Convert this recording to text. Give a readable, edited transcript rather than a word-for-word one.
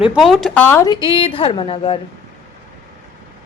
Report RE Dharmanagar.